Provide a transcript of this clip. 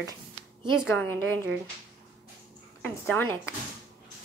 He is going endangered. I'm Sonic.